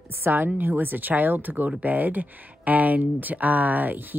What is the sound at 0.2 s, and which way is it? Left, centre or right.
Speech, right.